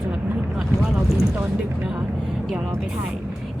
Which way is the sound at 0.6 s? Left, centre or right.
Centre.